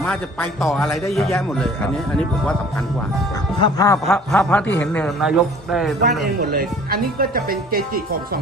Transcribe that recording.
มารถจะไปต่ออะไรได้เยอะแยะหมดเลย อันนี้ผมว่าสำคัญกว่า ภาพพระที่เห็นเนี่ยนายกได้ วาดเองหมดเลย อันนี้ก็จะเป็นเกจิของสอง